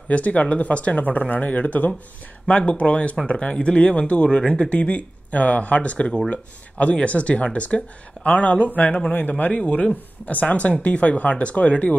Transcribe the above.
SD கார்டுலேருந்து first என்ன பண்ணுறேன், நான் எடுத்ததும் MacBook Pro தான் யூஸ் பண்ணிருக்கேன். இதுலேயே வந்து ஒரு 2 TB hard disk இருக்குது உள்ள, அதுவும் SSD hard disk. ஆனாலும் நான் என்ன பண்ணுவேன், இந்த மாதிரி ஒரு Samsung T5 heart டிஸ்கோ இல்லாட்டி.